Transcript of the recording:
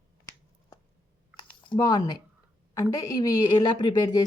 బాగున్నాయి. అంటే ఇవి ఎలా ప్రిపేర్.